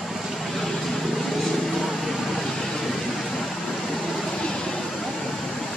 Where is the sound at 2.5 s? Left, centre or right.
Centre.